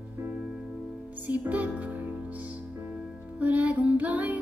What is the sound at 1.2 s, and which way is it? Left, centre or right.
Music, right.